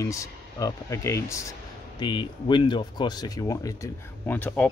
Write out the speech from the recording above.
Up against the window. Of course, if you want to